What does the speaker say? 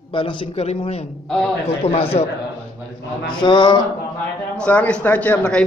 Balance inquiry mo ngayon. Oo. Kung pumasok. So ang starter naka